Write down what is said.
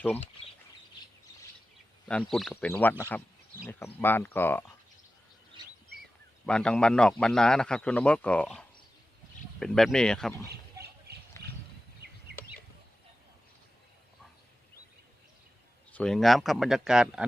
ชม ด้านปุ้นก็เป็นวัดนะครับนี่ครับบ้านก็ บ้านทางบ้านนอกบ้านนานะครับชนบทก็ เป็นแบบนี้ครับ สวยงามครับบรรยากาศอัน